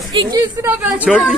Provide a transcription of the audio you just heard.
200 lira ben. Çok.